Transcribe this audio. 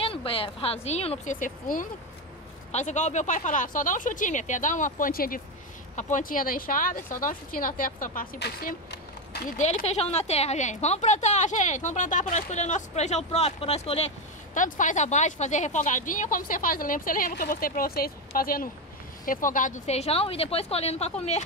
É rasinho, não precisa ser fundo. Faz igual o meu pai falava, só dá um chutinho, minha filha, dá uma pontinha a pontinha da enxada, só dá um chutinho na terra pra tampar assim por cima. E dele feijão na terra, gente. Vamos plantar, gente. Vamos plantar para nós escolher o nosso feijão próprio, para nós escolher. Tanto faz abaixo, fazer refogadinho, como você faz. Você lembra que eu mostrei pra vocês fazendo refogado do feijão e depois escolhendo pra comer.